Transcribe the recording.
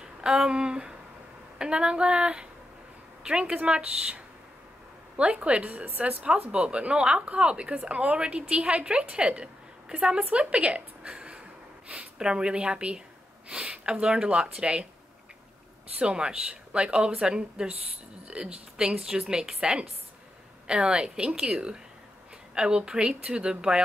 And then I'm gonna drink as much liquid as possible, but no alcohol because I'm already dehydrated because I'm a sweet baguette. But I'm really happy. I've learned a lot today. So much. Like, all of a sudden, there's things just make sense. And I'm like, thank you. I will pray to the